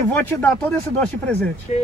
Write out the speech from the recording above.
Vou te dar todo esse doce de presente.